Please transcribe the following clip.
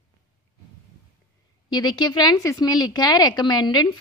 ये देखिए फ्रेंड्स, इसमें लिखा है रिकमेंडेड।